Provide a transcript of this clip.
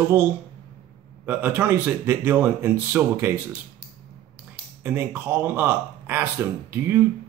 Attorneys that deal in civil cases, and then call them up, ask them, do you